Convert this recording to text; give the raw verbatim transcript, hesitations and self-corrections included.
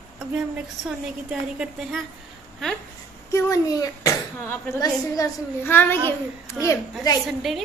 अभी हमने सोने की तैयारी करते हैं। हाँ। क्यों नहीं है? हाँ, आपने तो बस कर। हाँ, मैं game game right. Sunday नहीं।